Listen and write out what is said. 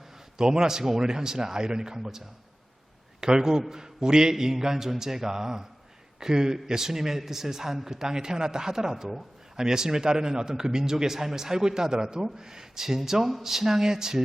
너무나 지금 오늘의 현실은 아이러니한 거죠. 결국 우리의 인간 존재가 그 예수님의 뜻을 산 그 땅에 태어났다 하더라도, 아니면 예수님을 따르는 어떤 그 민족의 삶을 살고 있다 하더라도 진정 신앙의